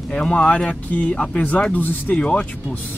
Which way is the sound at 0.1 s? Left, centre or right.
Centre.